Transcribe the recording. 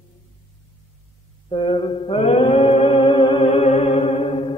Perfect.